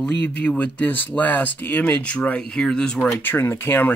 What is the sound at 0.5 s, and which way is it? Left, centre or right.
Speech, left.